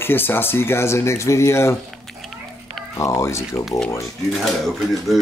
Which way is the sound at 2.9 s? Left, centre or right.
Left.